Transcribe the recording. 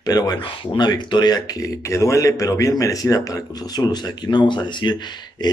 Pero bueno, una victoria que duele, pero bien merecida para Cruz Azul. O sea, aquí no vamos a decir